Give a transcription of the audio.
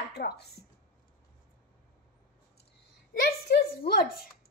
Backdrops. Let's choose woods.